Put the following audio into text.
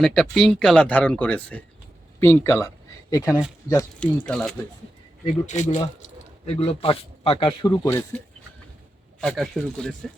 অনেকটা pink colour ধারণ করেছে, পিঙ্ক কালার, এখানে just pink colour হয়েছে। এগুলো এগুলো এগুলো পাকা শুরু করেছে, পাকা শুরু করেছে।